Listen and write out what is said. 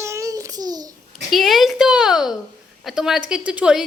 খেলতো। আর তোমার আজকে একটু শরীর।